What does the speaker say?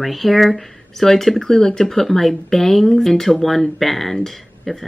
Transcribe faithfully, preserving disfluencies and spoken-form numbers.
My hair. So I typically like to put my bangs into one band, if that